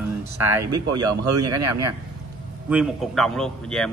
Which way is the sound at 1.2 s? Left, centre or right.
Right.